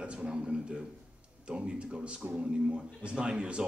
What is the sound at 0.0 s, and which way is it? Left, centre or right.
A man's voice, right.